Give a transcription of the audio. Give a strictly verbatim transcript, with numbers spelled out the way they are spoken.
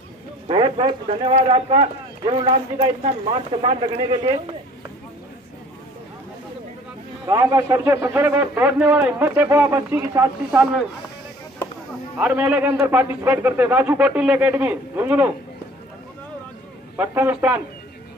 बहुत बहुत धन्यवाद आपका जीवन राम जी का इतना मान सम्मान रखने के लिए। गांव का सबसे बुजुर्ग और दौड़ने वाला, हिम्मत देखो आप, अस्सी की अस्सी साल में हर मेले के अंदर पार्टिसिपेट करते हैं। राजू कोटिल एकेडमी झुंझुनू प्रथम स्थान।